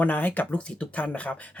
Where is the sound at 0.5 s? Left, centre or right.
Left.